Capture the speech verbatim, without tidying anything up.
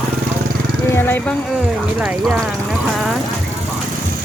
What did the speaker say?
มีอะไรบ้างเอ่ย มีหลายอย่างนะคะ